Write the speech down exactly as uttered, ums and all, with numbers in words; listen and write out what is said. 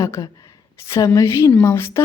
Саме він мав стати.